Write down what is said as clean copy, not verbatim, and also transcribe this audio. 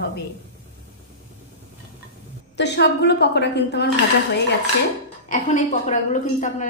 হবে। তো সবগুলো পকোড়া কিন্তু আমার ভাজা হয়ে গেছে। এখন এই পকোড়াগুলো কিন্তু আপনারা